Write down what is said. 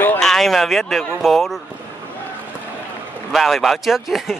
Ai mà biết được bố vào phải báo trước chứ.